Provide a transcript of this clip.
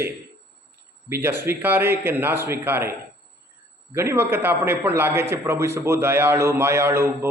બીજા સ્વીકારે કે ના સ્વીકારે. ઘણી વખત આપણે પણ લાગે છે પ્રભુ ઈસુ બહુ દયાળુ, માયાળુ, બહુ.